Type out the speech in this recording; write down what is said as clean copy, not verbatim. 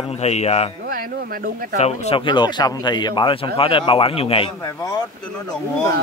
Thì sau khi luộc xong thì bỏ lên xông khói để bảo quản nhiều ngày. Phải vót cho nó đồng.